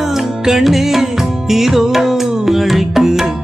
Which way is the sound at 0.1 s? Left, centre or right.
Centre.